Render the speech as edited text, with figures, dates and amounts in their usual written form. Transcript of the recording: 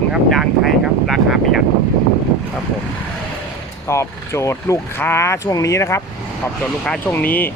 ครับยางไทยครับราคาประหยัด ครับผม ตอบโจทย์ลูกค้าช่วงนี้นะครับ ตอบโจทย์ลูกค้าช่วงนี้